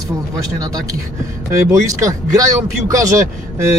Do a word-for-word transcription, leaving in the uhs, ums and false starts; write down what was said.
Właśnie na takich boiskach grają piłkarze.